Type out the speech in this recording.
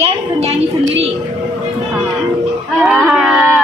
Penyanyi sendiri.